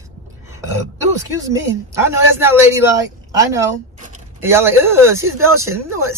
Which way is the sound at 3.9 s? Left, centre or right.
Right.